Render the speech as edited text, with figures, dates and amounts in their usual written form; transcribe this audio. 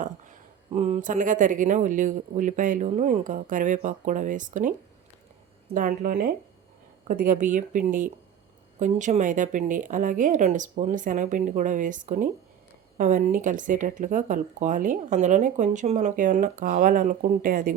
సన్నగా తరిగిన ఉల్లిపాయలును ఇంకా కరివేపాకు కూడా వేసుకుని దాంట్లోనే కొద్దిగా బియ్యం పిండి, కొంచెం మైదా పిండి, అలాగే 2 స్పూన్లు శనగపిండి కూడా వేసుకుని అవన్నీ కలిసేటట్లుగా కలుపుకోవాలి. అందులోనే కొంచెం మనకు ఏమన్నా కావాలనుకుంటే అది.